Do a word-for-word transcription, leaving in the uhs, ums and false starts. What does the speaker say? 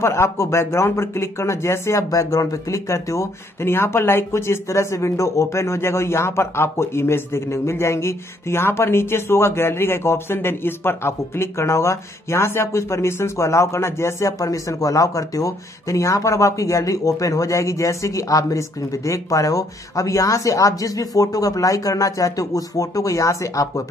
पर आपको बैकग्राउंड पर क्लिक करना। जैसे आप बैकग्राउंड पर क्लिक करते हो तो यहाँ पर लाइक कुछ इस तरह से विंडो ओपन हो जाएगा और यहाँ पर आपको इमेज देखने को मिल जाएंगी। तो यहाँ पर नीचे शो होगा गैलरी का एक ऑप्शन, then इस पर आपको क्लिक करना होगा। यहाँ से आपको इस परमिशन को अलाउ करना। जैसे आप परमिशन को अलाउ करते हो then यहाँ पर अब आपकी गैलरी ओपन हो जाएगी, जैसे कि आप मेरी स्क्रीन पे देख पा रहे हो। अब यहाँ से आप जिस भी फोटो को अप्लाई करना चाहते हो उस फोटो को यहाँ से आपको।